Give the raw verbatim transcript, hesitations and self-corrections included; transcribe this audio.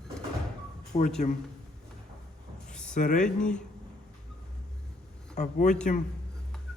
Потім в середній, а потім.